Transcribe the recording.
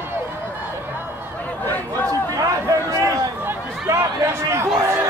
Drop, Henry! Just drop, Henry!